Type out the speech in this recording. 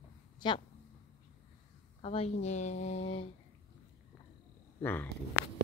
じゃん。かわいいね。まる。